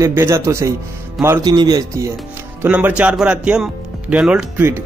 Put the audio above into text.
भेजा तो सही, मारुति नहीं भेजती है। तो नंबर 4 पर आती है रेनॉल्ट क्विड।